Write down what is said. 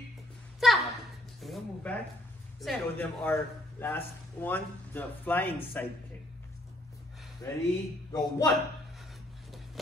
Can we move back? Let's show them our last one, the flying side kick. Ready? Go. One.